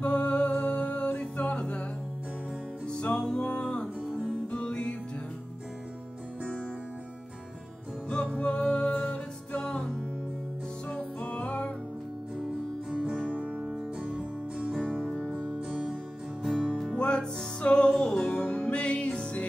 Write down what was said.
Somebody thought of that. Someone believed him. Look what it's done so far. What's so amazing?